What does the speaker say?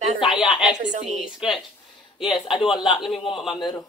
This is how y'all actually see me stretch. Yes, I do a lot. Let me warm up my middle.